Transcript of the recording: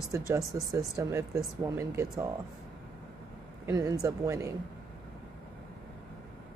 The justice system if this woman gets off and ends up winning.